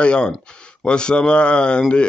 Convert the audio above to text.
On. والسماء, and the